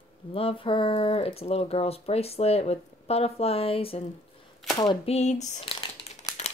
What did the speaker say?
Love her. It's a little girl's bracelet with butterflies and colored beads.